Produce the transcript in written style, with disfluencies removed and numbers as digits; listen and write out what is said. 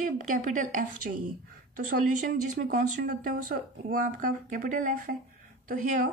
Capital F चाहिए, तो solution जिसमें कांस्टेंट होता है वो आपका कैपिटल एफ है। तो हियर।